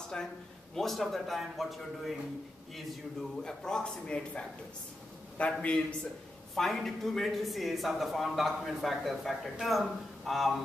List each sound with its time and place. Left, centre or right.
0.7 s a man's voice: centre
6.5 s speech: centre